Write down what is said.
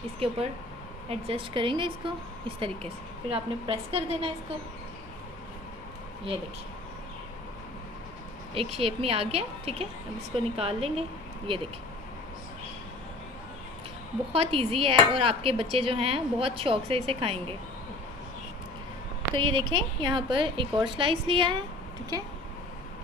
इसके ऊपर एडजस्ट करेंगे इसको इस तरीके से, फिर आपने प्रेस कर देना इसको। ये देखिए एक शेप में आ गया, ठीक है। अब इसको निकाल लेंगे। ये देखिए बहुत इजी है और आपके बच्चे जो हैं बहुत शौक़ से इसे खाएंगे। तो ये देखें यहाँ पर एक और स्लाइस लिया है, ठीक है।